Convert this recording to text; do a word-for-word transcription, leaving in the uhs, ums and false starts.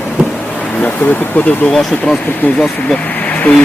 Я коли підходив до вашого транспортного засобу, то